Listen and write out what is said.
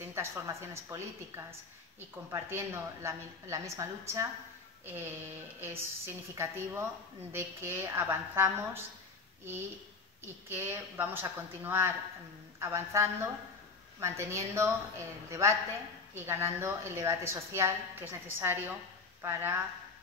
Distintas formaciones políticas y compartiendo la misma lucha, es significativo de que avanzamos y que vamos a continuar avanzando, manteniendo el debate y ganando el debate social que es necesario para